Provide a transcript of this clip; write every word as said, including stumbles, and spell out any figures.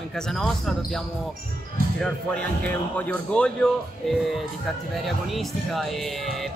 In casa nostra dobbiamo tirar fuori anche un po' di orgoglio e di cattiveria agonistica e